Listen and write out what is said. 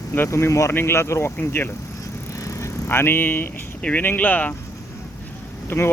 जर तुम्ही मॉर्निंगला जर वॉकिंग केलं आणि इव्हिनिंगला तुम्ही.